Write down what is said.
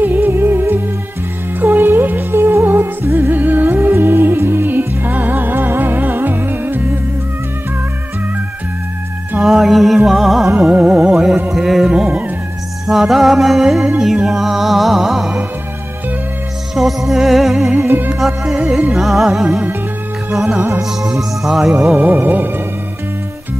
吐息をついた。愛は燃えても定めには所詮勝てない悲しさよ。